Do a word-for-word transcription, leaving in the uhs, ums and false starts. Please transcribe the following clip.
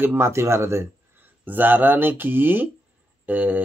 মাতি ভারে দে, যারা নাকি।